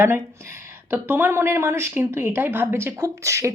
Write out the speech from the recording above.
জানোই তো তোমার মনের মানুষ কিন্তু এটাই ভাববে যে খুব সে।